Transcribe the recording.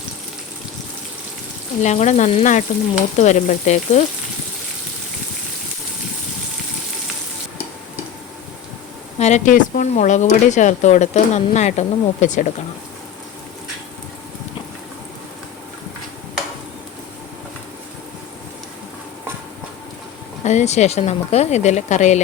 എല്ലാം കൂടെ നന്നായിട്ടൊന്ന് മൂത്ത് വരുമ്പോഴത്തേക്ക് അര ടീസ്പൂൺ മുളക് പൊടി ചേർത്ത് കൊടുത്ത് നന്നായിട്ടൊന്ന് മൂപ്പിച്ചെടുക്കണം. അതിനുശേഷം നമുക്ക് ഇതിൽ കറിയിലേക്ക്